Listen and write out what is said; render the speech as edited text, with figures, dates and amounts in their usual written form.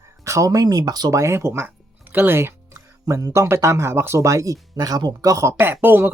เขาไม่มีบักโซไบให้ผมอะ่ะ ก็เลย เหมือนต้องไปตามหาบักโซไบอีกนะครับผมก็ขอแปะโป้งไว้